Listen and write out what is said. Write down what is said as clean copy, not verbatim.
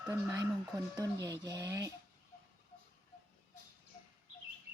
ต้นไม้มงคลต้นแย่แย้